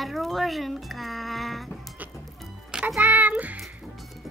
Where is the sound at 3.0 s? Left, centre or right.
Right.